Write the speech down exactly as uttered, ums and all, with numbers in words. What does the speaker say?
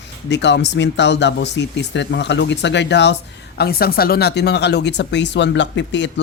Dicalms Mintal, Davao City Street, mga kalugit, sa guardhouse. Ang isang salon natin, mga kalugit, sa Phase one Block fifty-eight.